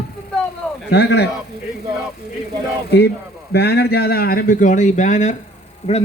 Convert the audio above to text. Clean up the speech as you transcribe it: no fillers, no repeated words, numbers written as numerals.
സഹാക്കളെ, ഈ ബാനർ ജാഥ ആരംഭിക്കുകയാണ്. ഈ ബാനർ ഇവിടെ.